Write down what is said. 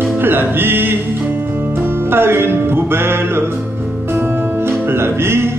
La vie, pas une poubelle. La vie.